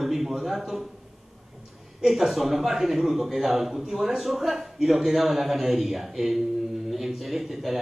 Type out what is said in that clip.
El mismo dato. Estos son los márgenes brutos que daba el cultivo de la soja y lo que daba la ganadería. En celeste está